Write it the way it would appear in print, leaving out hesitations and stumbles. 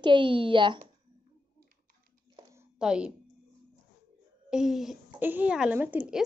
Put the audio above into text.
كية. طيب إيه هي علامات الاسم؟